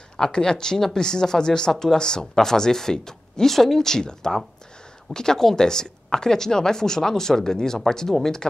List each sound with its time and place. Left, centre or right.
0.2 s speech: centre